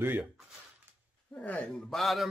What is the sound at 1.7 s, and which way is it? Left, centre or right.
Speech, centre.